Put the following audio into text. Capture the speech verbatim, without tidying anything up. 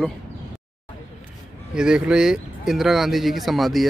ये देख लो, ये इंदिरा गांधी जी की समाधि है।